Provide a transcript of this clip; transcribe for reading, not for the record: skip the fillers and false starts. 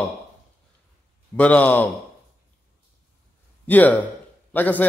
But yeah, like I said,